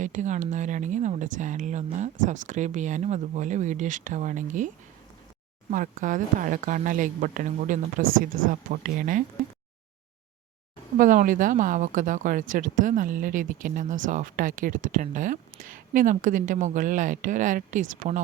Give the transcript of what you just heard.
ആയിട്ട് കാണുന്നവരാണെങ്കിൽ നമ്മുടെ ചാനലൊന്ന് സബ്സ്ക്രൈബ് ചെയ്യാനും അതുപോലെ വീഡിയോ ഇഷ്ടമാണെങ്കിൽ മറക്കാതെ താഴെ കാണുന്ന ലൈക്ക് ബട്ടണും കൂടി ഒന്ന് പ്രസ് ചെയ്ത് സപ്പോർട്ട് ചെയ്യണേ. അപ്പോൾ നമ്മളിതാ മാവൊക്കെ ഇതാ കുഴച്ചെടുത്ത് നല്ല രീതിക്ക് തന്നെ ഒന്ന് സോഫ്റ്റാക്കി എടുത്തിട്ടുണ്ട്. ഇനി നമുക്കിതിന്റെ മുകളിലായിട്ട് ഒരു അര ടീസ്പൂൺ.